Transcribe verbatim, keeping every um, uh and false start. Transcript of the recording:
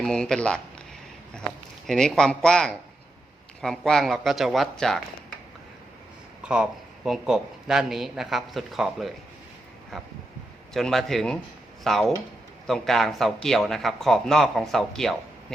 มุ้งเป็นหลัก นะครับ ทีนี้ความกว้าง ความกว้างเราก็จะวัดจาก ขอบวงกบด้านนี้นะครับ สุดขอบเลย ครับ จนมาถึงเสาตรงกลางเสาเกี่ยวนะครับ ขอบนอกของเสาเกี่ยว